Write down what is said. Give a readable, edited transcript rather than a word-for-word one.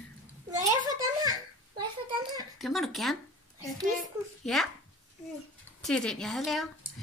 Må jeg få den her? Må jeg få den her? Det må du gerne. Må jeg spise den? Ja. Det er den, jeg havde lavet.